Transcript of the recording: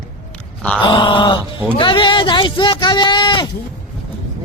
아, 까비! 나이스, 까비!